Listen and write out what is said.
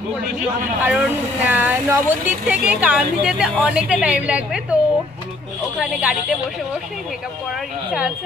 কারণ নবদ্বীপ থেকে কান্দি যেতে অনেকটা টাইম লাগবে, তো ওখানে গাড়িতে বসে বসেই মেকআপ করার ইচ্ছা আছে।